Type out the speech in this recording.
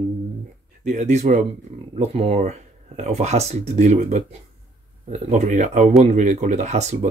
These were a lot more of a hassle to deal with, but not really. I wouldn't really call it a hassle, but